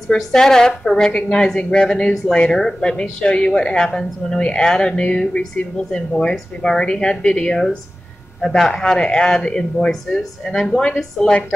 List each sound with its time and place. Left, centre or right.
0.1 s a woman's voice: centre